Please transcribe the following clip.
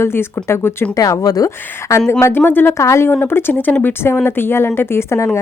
తీసుకుంటా కూర్చుంటే అవ్వదు. మధ్య మధ్యలో ఖాళీ ఉన్నప్పుడు చిన్న చిన్న బిట్స్ ఏమన్నా తీయాలంటే తీస్తున్నాను.